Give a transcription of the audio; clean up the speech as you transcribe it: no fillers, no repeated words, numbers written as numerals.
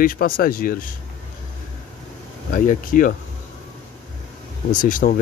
Passageiros. Aí aqui, ó, vocês estão vendo.